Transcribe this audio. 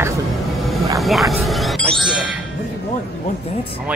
What I want. Right there. What do you want? You want that? I want